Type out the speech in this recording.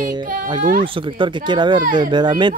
Algún suscriptor que quiera ver, verdaderamente.